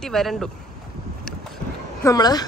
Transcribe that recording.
വരണ്ടു. നമ്മൾ.